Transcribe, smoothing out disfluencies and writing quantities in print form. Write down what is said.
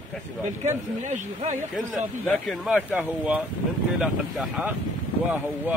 بل كانت من أجل غاية اقتصادية. لكن متى هو الانطلاق نتاعها وهو.